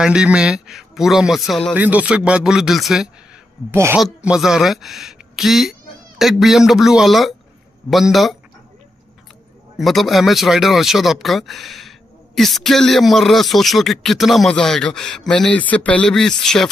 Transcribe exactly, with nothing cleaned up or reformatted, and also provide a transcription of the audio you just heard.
हांडी में पूरा मसाला। लेकिन दोस्तों एक बात बोलूं दिल से, बहुत मजा आ रहा है कि एक B M W वाला बंदा, मतलब M H rider Arshad आपका, इसके लिए मर रहा है। सोच लो कि कितना मजा आएगा। मैंने इससे पहले भी इस शेफ।